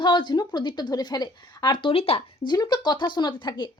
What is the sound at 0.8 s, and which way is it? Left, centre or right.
Speech, left.